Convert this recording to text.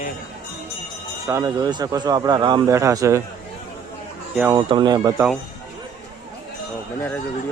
સામે જોઈ શકો છો, આપણા રામ બેઠા છે ત્યાં. હું તમને બતાવું, તો બને રહેજો વિડીયો.